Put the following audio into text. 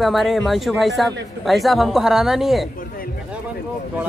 हमारे हिमांशु भाई साहब हमको हराना नहीं है।